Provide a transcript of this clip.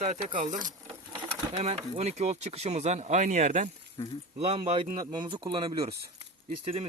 Saate kaldım. Hemen 12 volt çıkışımızdan aynı yerden lamba aydınlatmamızı kullanabiliyoruz. İstediğimiz